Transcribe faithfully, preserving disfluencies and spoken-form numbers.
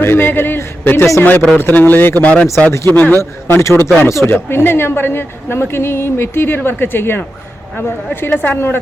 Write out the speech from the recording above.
മേഖലയിൽ വ്യത്യസ്തമായ പ്രവർത്തനങ്ങളിലേക്ക് മാറാൻ സാധിക്കുമെന്ന് കാണിച്ചു കൊടുത്തതാണ് സുജ. പിന്നെ ഞാൻ പറഞ്ഞ് നമുക്കിനി ഈ മെറ്റീരിയൽ വർക്ക് ചെയ്യണം. അപ്പോൾ ഷീല സാറിനോട്.